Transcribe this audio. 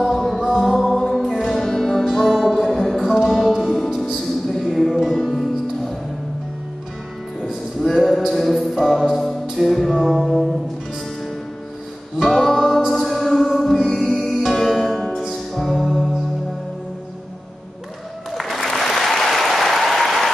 Alone again, I'm broken and cold, the aging superhero, and he's tired, 'cause he's lived too fast for too long, and he still longs to be inspired.